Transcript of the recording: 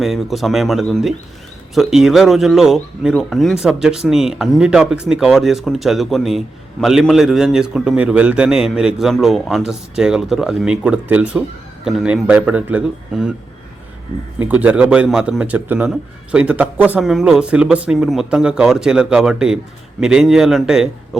మీకు సమయం అనేది ఉంది. సో ఈ 20 రోజుల్లో మీరు అన్ని సబ్జెక్ట్స్ని, అన్ని టాపిక్స్ని కవర్ చేసుకుని చదువుకొని మళ్ళీ మళ్ళీ రివిజన్ చేసుకుంటూ మీరు వెళ్తేనే మీరు ఎగ్జామ్లో ఆన్సర్స్ చేయగలుగుతారు. అది మీకు కూడా తెలుసు, కానీ నేనేం భయపడట్లేదు, మీకు జరగబోయేది మాత్రమే చెప్తున్నాను. సో ఇంత తక్కువ సమయంలో సిలబస్ని మీరు మొత్తంగా కవర్ చేయలేరు కాబట్టి మీరు ఏం చేయాలంటే